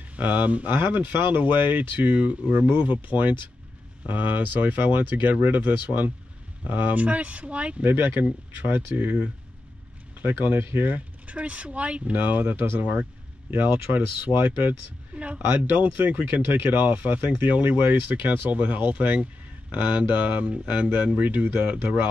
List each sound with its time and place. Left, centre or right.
0.1 s speech: right
7.8 s speech: right
11.2 s speech: right